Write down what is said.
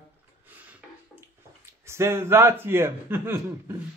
Senzație!